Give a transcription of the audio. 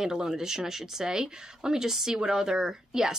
Standalone edition, I should say. Let me just see what other... Yeah,